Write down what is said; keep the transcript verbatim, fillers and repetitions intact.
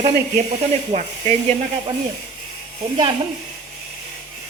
ท่านได้เก็บว่าท่านได้ขวดใจเย็นนะครับ อันนี้ ผมย่านมัน